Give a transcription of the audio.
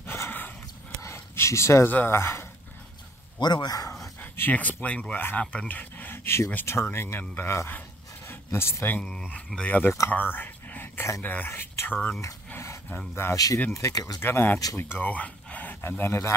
She says, what do I... She explained what happened. She was turning and this thing, the other car, kind of turned, and she didn't think it was gonna actually go, and then it